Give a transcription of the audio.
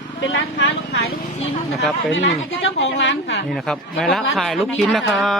เป็นร้านค้าลูกขายลูกชิ้น นะครับเป็น ร้านนี้คือเจ้าของร้านค่ะ นี่นะครับแม่ละขายลูกชิ้นนะครับ